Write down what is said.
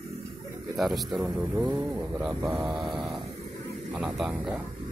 Kita harus turun dulu beberapa anak tangga.